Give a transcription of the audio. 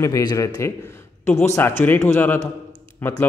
में भेज रहे थे तो वो सैचुरेट हो जा रहा था, मतलब।